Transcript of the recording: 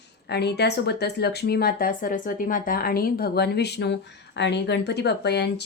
आणि त्यासोबतच लक्ष्मी माता, सरस्वती माता आणि भगवान विष्णू आणि गणपती बाप्पा यांची.